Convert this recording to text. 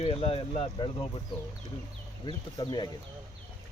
ಎಲ್ಲ ಎಲ್ಲ ಬೆಳೆದು ಹೋಗ್ಬಿಟ್ಟು ಇದು ವಿಡ್ತ್ ಕಮ್ಮಿ ಆಗಿದೆ.